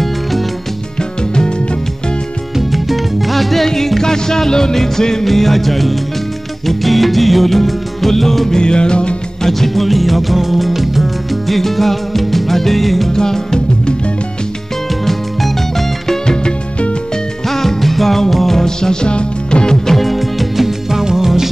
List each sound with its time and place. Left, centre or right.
2.7 s music: centre
8.5 s music: left
9.4 s music: centre
13.1 s music: centre
16.1 s music: centre
17.5 s music: centre
20.0 s music: centre